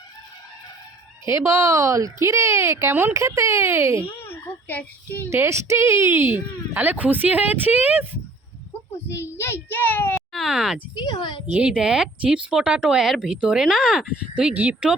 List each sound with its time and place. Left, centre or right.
1.2 s speech: right
4.0 s a child's voice: left
5.3 s speech: right
9.3 s a child's voice: left
10.3 s speech: centre
10.9 s a woman's voice: left
11.5 s speech: centre